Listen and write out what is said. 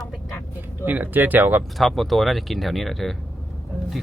ต้องไปกักเก็บตัว นี่แหละเจ๊แจ๋วกับท็อปโมโตน่าจะกินแถวนี้แหละเธอ เออ ที่